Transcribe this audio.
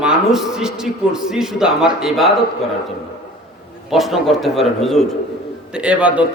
মানুষ সৃষ্টি করছি শুধু আমার ইবাদত করার জন্য। প্রশ্ন করতে পারেন, হুজুর তো ইবাদত।